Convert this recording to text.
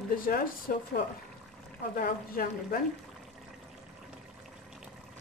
الدجاج سوف أضعه جانبا.